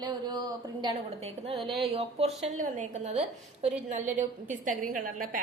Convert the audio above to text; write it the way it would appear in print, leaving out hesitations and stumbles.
ഒരു പ്രിന്റാണ് കൊടുത്തേക്കുന്നത്. അതുപോലെ യോക്ക് പോർഷനിൽ വന്നേക്കുന്നത് ഒരു നല്ലൊരു പിസ്ത ഗ്രീൻ കളറിലെ.